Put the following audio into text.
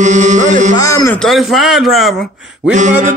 35 and a 35 driver. We about to